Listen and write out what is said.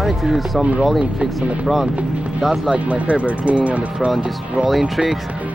I wanted to do some rolling tricks on the front. That's like my favorite thing on the front, just rolling tricks.